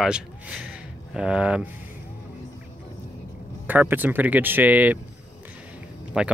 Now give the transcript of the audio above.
Carpet's in pretty good shape. Like